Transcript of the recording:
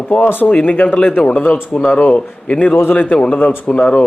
ఉపవాసం ఎన్ని గంటలైతే ఉండదలుచుకున్నారో, ఎన్ని రోజులైతే ఉండదలుచుకున్నారో.